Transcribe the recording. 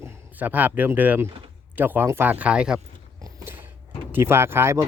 สภาพเดิมๆ เจ้าของฝากขายครับ ที่ฝากขายบ่